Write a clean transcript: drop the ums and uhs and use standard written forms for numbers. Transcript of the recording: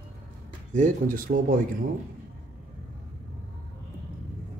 இது கொஞ்சம் ஸ்லோப்பாக வைக்கணும்.